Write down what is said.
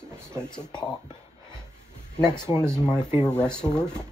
That's a pop. Next one is my favorite wrestler.